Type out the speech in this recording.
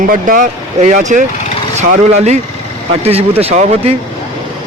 নাম্বারটা এই আছে, শাহরুল আলী, 38 বুথের সভাপতি।